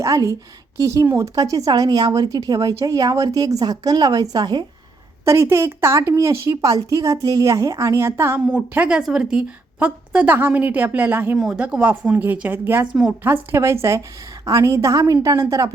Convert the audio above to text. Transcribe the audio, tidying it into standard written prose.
आली की ही मोदकाची चाळण यावरती ठेवायची आहे, यावरती एक झाकण लावायचं आहे. तर इथे एक ताट मी अशी पालथी घातलेली आहे आणि आता मोठ्या गॅसवरती फक्त 10 मिनिटे आपल्याला हे मोदक वाफवून घ्यायचे आहेत. गॅस मोठाच ठेवायचा आहे आणि 10 मिनिटानंतर.